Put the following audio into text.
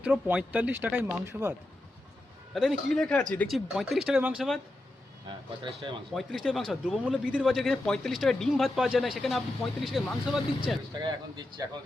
মাত্র 45 টাকায় মাংস ভাত। দাদা, এখানে কী লেখা আছে দেখছি 45 টাকায় মাংস ভাত। হ্যাঁ, 45 টাকায় মাংস। 45 টাকায় মাংস ভাত। দ্রব্যমূল্য বৃদ্ধির বাজারে এখানে 45 টাকায় ডিম ভাত পাওয়া যায় না, সেখানে আপনি 45 টাকায় মাংস ভাত দিচ্ছেন। 45 টাকায় এখন দিচ্ছি, এখন।